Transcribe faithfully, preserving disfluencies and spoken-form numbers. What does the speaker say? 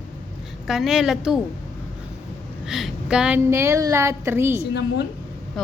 Canela two. Canela three. Cinnamon?